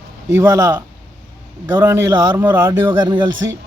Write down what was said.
ఇవాళ గౌరవనీయుల ఆర్మూర్ ఆర్డీఓ గారిని కలిసి.